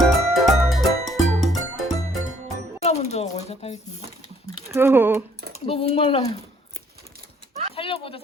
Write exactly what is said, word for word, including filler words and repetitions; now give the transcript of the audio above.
콜라 먼저 원샷 하겠습니다. 너무 목말라요. 살려보자.